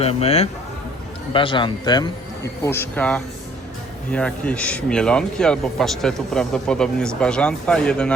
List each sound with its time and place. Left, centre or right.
0.0 s a man's voice: left; by 8.1 s centre